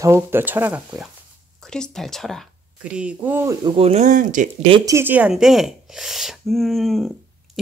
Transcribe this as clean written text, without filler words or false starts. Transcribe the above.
더욱더 철화 같고요. 크리스탈 철화. 그리고 요거는 이제 레티지아인데,